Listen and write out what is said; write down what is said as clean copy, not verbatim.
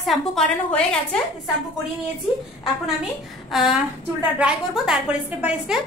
Shampoo করানো হয়ে গেছে, শ্যাম্পু করিয়ে নিয়েছি। এখন আমি চুলটা ড্রাই করব, তারপরে step by step.